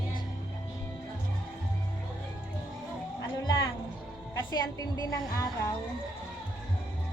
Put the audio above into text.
Ano lang, kasi ang tindi ng araw.